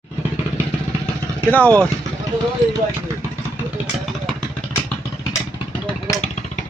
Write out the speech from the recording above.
কিতা খবর?